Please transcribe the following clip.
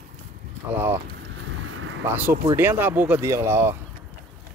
Olha lá, ó. Passou por dentro da boca dele lá, ó.